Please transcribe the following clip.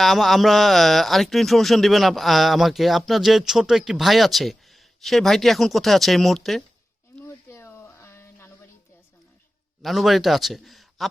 আমরা আরেকটু ইনফরমেশন দিবেন আমাকে। আপনার যে ছোট একটি ভাই আছে, সেই ভাইটি এখন কোথায় আছে এই মুহূর্তে? এই মুহূর্তে ও নানু বাড়িতে আছে আমার। নানু বাড়িতে আছে।